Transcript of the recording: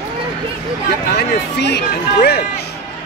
Get on your feet and bridge.